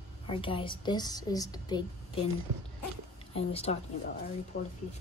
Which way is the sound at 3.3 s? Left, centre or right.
Centre.